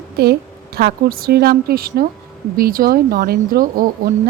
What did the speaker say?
ঠাকুর শ্রীরামকৃষ্ণ, বিজয়, নরেন্দ্র ও অন্যান্য।